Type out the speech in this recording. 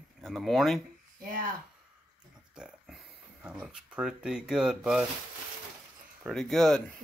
In the morning? Yeah. Look at that. That looks pretty good, bud. Pretty good.